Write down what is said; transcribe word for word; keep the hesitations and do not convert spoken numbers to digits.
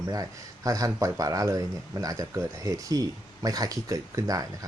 ไม่ได้ ถ้าท่านปล่อยปละละเลยเนี่ยมันอาจจะเกิดเหตุที่ไม่คาดคิดเกิดขึ้นได้นะครับ